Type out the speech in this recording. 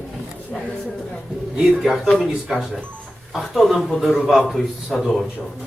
Дітки, а хто мені скаже, а хто нам подарував той садочок?